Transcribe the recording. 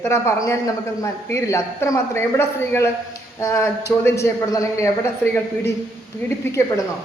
എത്ര പറഞ്ഞാലും നമുക്കത് തീരില്ല. അത്രമാത്രം എവിടെ സ്ത്രീകൾ ചോദ്യം ചെയ്യപ്പെടുന്നു, അല്ലെങ്കിൽ എവിടെ സ്ത്രീകൾ പീഡിപ്പിക്കപ്പെടുന്നോ.